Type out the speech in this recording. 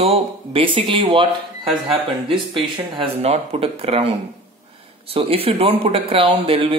So basically what has happened, this patient has not put a crown. So if you don't put a crown, there will be